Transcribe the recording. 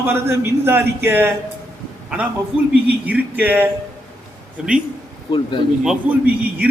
வரத மின் தாலிக்க. ஆனா மஃபூல் பிஹி இருக்க, எப்படி? மஃபூல் பிஹி.